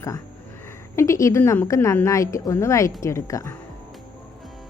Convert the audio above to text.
എന്നിട്ട് ഇത് നമുക്ക് നന്നായിട്ട് ഒന്ന് വഴറ്റിയെടുക്കാം.